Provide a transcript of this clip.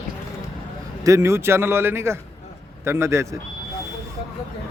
ते न्यूज चॅनलवाले नाही का, त्यांना द्यायचं.